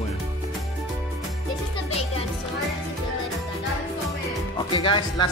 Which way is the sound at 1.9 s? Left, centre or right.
Left.